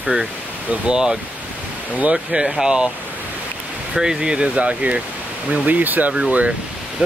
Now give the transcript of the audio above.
For the vlog. And look at how crazy it is out here. I mean, leaves everywhere.